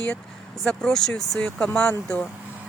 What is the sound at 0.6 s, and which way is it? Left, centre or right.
A woman's voice, centre.